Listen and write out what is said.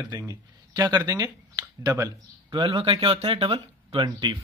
देंगे। क्या कर देंगे? डबल। 12 का क्या होता है? डबल 24।